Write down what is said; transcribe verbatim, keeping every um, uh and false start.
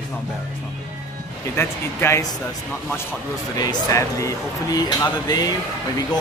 It's not bad, it's not bad. Okay, that's it guys. There's not much Hot Wheels today, sadly. Hopefully another day when we go.